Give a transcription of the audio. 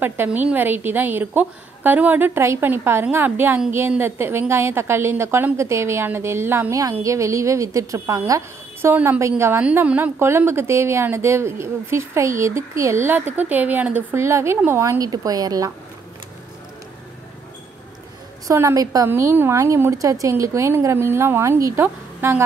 பட்ட மீன் வெரைட்டி தான் இருக்கும். கருவாடும் ட்ரை பண்ணி பாருங்கள். அப்படியே அங்கேயே இந்த வெங்காயம், தக்காளி, இந்த குழம்புக்கு தேவையானது எல்லாமே அங்கேயே வெளியவே விற்றுட்ருப்பாங்க. ஸோ நம்ம இங்கே வந்தோம்னா குழம்புக்கு தேவையானது, ஃபிஷ் ஃப்ரை எதுக்கு எல்லாத்துக்கும் தேவையானது ஃபுல்லாகவே நம்ம வாங்கிட்டு போயிடலாம். ஸோ நம்ம இப்போ மீன் வாங்கி முடிச்சாச்சு. எங்களுக்கு வேணுங்கிற மீன்லாம் வாங்கிட்டோம் நாங்கள்.